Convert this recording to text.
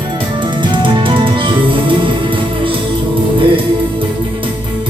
숭숭해도.